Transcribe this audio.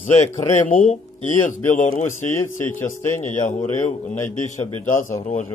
З Криму і з Білорусі в цій частині, я говорив, найбільша біда загрожує.